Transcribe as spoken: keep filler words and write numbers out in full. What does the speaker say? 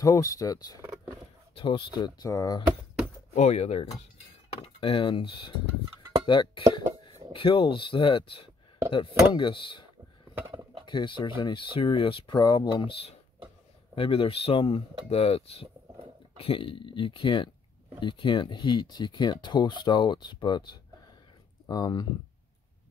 Toast it. Toast it. Uh, oh yeah, there it is. And that kills that that fungus in case there's any serious problems. Maybe there's some that can't, you can't you can't heat, you can't toast out, but um,